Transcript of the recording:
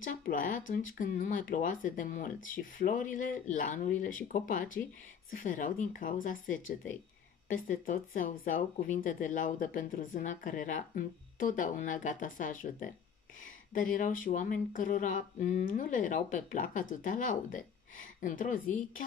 Ploaia atunci când nu mai plouase de mult și florile, lanurile și copacii suferau din cauza secetei. Peste tot se auzeau cuvinte de laudă pentru zâna care era întotdeauna gata să ajute. Dar erau și oameni cărora nu le erau pe plac atâtea laude. Într-o zi, chiar